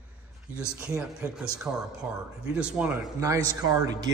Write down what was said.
You just can't pick this car apart. If you just want a nice car to get